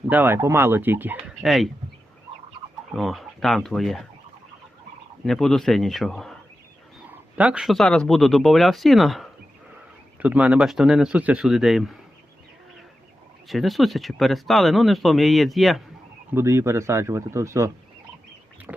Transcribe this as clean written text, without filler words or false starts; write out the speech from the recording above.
Давай, помало тільки. Ей. О, там твоє. Не подуси нічого. Так що зараз буду додавав сіна. Тут в мене, бачите, вони несуться сюди, де їм. Чи несуться, чи перестали. Ну, не словом, яєць є. Буду її пересаджувати, то все.